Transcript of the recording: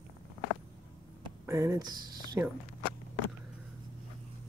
And it's, you know,